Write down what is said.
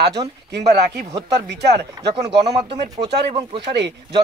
রাজন কিংবা রাকিব হত্যার বিচার যখন গণমাধ্যমের প্রচার এবং প্রসারে।